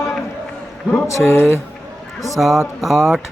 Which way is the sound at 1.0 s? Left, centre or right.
Left.